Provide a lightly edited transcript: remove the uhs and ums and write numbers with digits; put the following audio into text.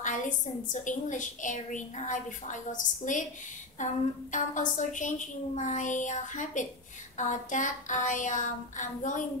I listen to English every night before I go to sleep. I'm also changing my habit that I'm going.